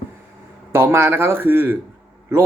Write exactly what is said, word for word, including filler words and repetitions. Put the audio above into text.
ต่อมานะครับก็คือ